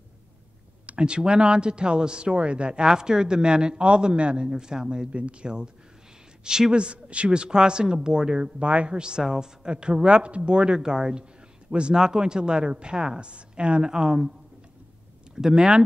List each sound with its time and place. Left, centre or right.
0.8 s speech: right
4.5 s speech: right
5.1 s speech: right
6.7 s speech: right
8.5 s speech: right
8.9 s speech: right
9.7 s speech: right
13.3 s speech: right
13.8 s speech: right
15.3 s speech: right